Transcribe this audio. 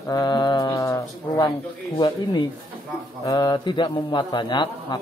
Ruang gua ini tidak memuat banyak.